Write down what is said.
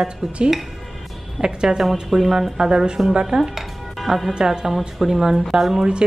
কুচি, 1 চা চামচ পরিমাণ আদা রসুন বাটা, আধা চা চামচ পরিমাণ লাল মরিচের।